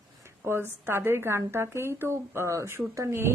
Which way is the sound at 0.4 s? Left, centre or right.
Right.